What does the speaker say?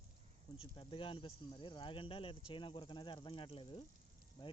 కొంచెం పెద్దగా అనిపిస్తుంది. మరి రాగండా లేదా చైనా గురక అనేది అర్థం కావట్లేదు. బయట.